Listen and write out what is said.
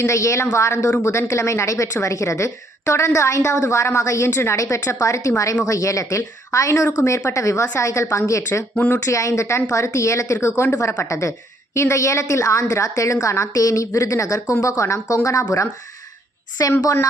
இந்த ஏலம் வாரந்தோறும் புதன்கிழமை நடைபெற்று வருகிறது. தொடர்ந்து 5வது வாரமாக இன்று நடைபெற்ற பருத்தி மறைமுக ஏலத்தில் 500க்கும் மேற்பட்ட விவசாயிகள் பங்கேற்று 305 டன் பருத்தி ஏலத்திற்கு கொண்டு வரப்பட்டது. இந்த ஏலத்தில் ஆந்திரா, தெலுங்கானா, தேனி, விருதுநகர், கும்பகோணம், கொங்கனாபுரம், செம்பொன்னா